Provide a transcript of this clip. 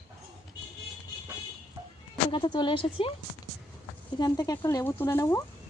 কাছে চলে এসেছি, এখান থেকে একটা লেবু তুলে নেব।